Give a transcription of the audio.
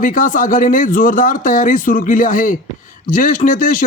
विकास आघाडीने जोरदार तयारी सुरू केली आहे. ज्येष्ठ नेते.